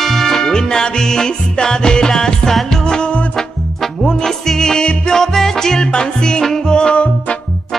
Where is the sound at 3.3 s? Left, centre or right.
Centre.